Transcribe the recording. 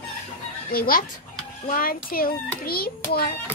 Wait, what? 1, 2, 3, 4.